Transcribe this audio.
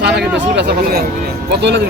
আগে বেশি বেচা কত হলে?